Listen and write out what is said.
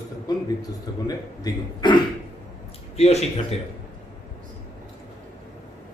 কোণ বৃত্তস্থ কোণের দ্বিগুণ। প্রিয় শিক্ষার্থীরা।